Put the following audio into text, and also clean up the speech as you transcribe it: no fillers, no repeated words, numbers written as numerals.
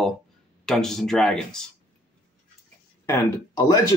Dungeons and Dragons. And allegedly,